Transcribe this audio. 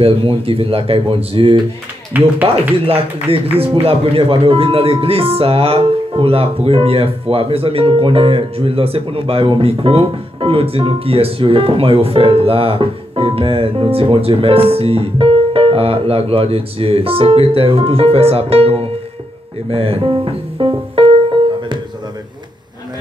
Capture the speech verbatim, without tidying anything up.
Bèl moun ki vin lakay Bondye. Yo pa vin la legliz pou la premyè fwa, men yo vin nan legliz sa pou la premyè fwa. Mezanmi, nou konnen drill lan, se pou nou bay yon mikwo, pou yo di nou kiyès yo ye, kòman yo fè la. Amen. Nou di Bondye mèsi. À la gloire de Dieu. Sekretè yo toujou fè sa pou nou. Amen. La paix de Dieu soit avec vous.